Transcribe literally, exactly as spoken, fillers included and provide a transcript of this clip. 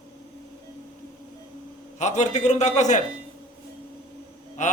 हात वरती करून दाखवा साहेब.